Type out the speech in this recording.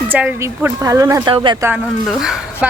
যার রিপোর্ট ভালো না তাও এত আনন্দ।